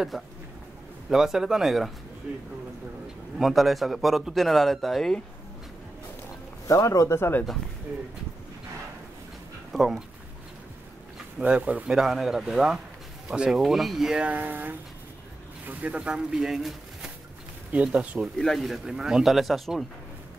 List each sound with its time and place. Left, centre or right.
0.1 s speech: centre
3.3 s speech: centre
6.7 s speech: left
7.2 s speech: left
9.7 s speech: centre
11.4 s speech: right
12.0 s speech: centre
14.1 s speech: right
16.3 s speech: centre
17.7 s speech: right
18.4 s speech: centre